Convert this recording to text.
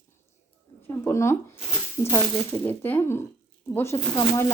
সম্পূর্ণ ঝাড়ু দিয়ে ফেলিতে বসে থাকা ময়লা।